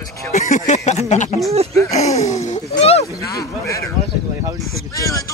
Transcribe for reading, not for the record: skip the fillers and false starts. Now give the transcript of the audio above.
Like, how would you take your shirt off?